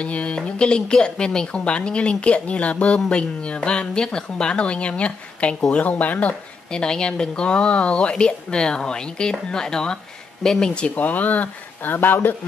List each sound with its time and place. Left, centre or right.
0.0 s speech: left
6.7 s speech: left
11.0 s speech: left